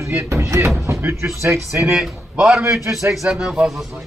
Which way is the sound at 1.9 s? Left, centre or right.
Centre.